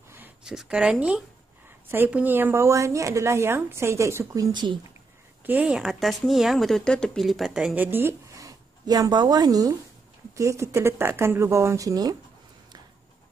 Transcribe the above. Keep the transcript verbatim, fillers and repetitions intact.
So sekarang ni saya punya yang bawah ni adalah yang saya jahit suku inci. Okey, yang atas ni yang betul-betul tepi lipatan. Jadi yang bawah ni, okey, kita letakkan dulu bawah macam ni.